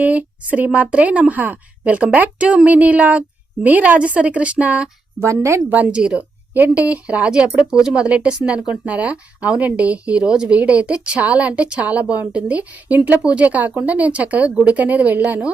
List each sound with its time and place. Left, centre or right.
0.0 s a woman's voice: centre
5.2 s a woman's voice: right
5.7 s a woman's voice: centre